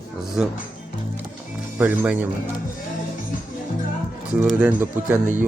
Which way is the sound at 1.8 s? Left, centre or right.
Centre.